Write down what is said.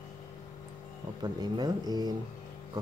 Open email in.